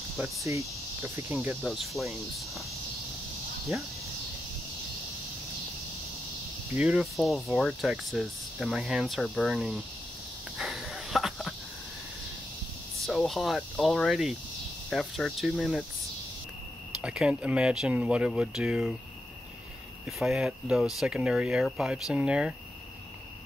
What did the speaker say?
Let's see if we can get those flames. Yeah. Beautiful vortexes, and my hands are burning. So hot already after 2 minutes. I can't imagine what it would do if I had those secondary air pipes in there.